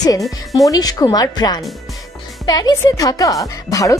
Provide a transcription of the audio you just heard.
মনীষ কুমার প্রাণ। প্যারিসে থাকা ভারত।